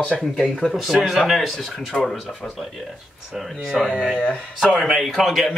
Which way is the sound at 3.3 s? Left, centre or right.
Centre.